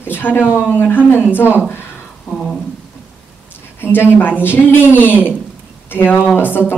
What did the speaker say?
촬영을 하면서 굉장히 많이 힐링이 되었었던.